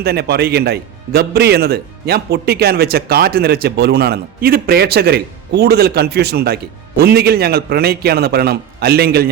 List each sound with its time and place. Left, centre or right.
0.0 s a man's voice: right